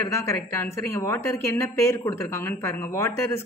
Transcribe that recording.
தான் correct answer. இங்கே வாட்டருக்கு என்ன பேர் கொடுத்துருக்காங்கன்னு பாருங்கள். Water is